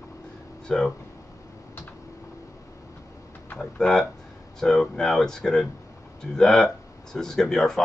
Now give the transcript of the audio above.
So like that. So now it's going to do that. So this is going to be our